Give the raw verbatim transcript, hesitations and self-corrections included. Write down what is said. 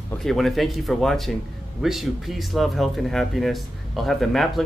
Okay, I want to thank you for watching. Wish you peace, love, health, and happiness. I'll have the map link.